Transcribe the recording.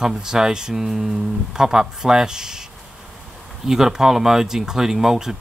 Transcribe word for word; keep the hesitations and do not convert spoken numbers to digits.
Compensation, pop-up flash. You've got a pile of modes including multi.